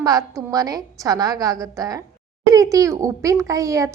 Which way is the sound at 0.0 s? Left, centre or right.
Centre.